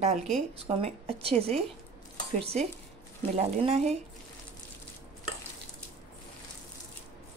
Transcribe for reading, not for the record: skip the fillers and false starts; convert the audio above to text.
डाल के इसको हमें अच्छे से फिर से मिला लेना है।